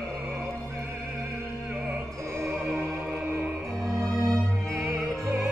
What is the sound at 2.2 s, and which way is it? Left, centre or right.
Music, right.